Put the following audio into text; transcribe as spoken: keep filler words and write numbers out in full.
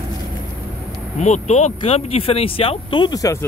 Motor, câmbio, diferencial, tudo, senhoras e senhores.